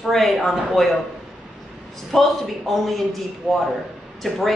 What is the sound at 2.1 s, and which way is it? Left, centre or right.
Speech, centre.